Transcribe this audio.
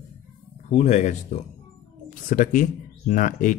ভুল হয়ে গেছে তো, সেটা কি না?